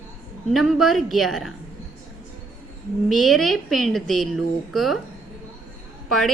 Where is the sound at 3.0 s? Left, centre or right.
Centre.